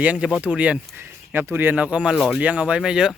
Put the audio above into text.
เลี้ยงเฉพาะทุเรียน ครับทุเรียนเราก็มาหล่อเลี้ยงเอาไว้ไม่เยอะ